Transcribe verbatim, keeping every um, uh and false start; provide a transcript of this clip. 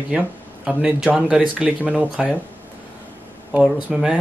किया, अपने जान का रिस्क लेके मैंने वो खाया और उसमें मैं।